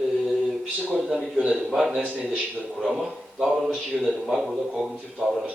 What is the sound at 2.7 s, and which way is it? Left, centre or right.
Speech, centre.